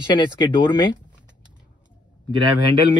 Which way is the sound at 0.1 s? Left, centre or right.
Centre.